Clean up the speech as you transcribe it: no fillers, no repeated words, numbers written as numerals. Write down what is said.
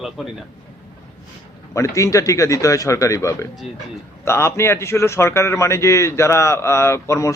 করি না। মানে তিনটা টিকা দিতে হয় সরকারিভাবে। জি জি। তা আপনি অ্যাটলিস্ট হলো সরকারের মানে যে যারা কর্ম।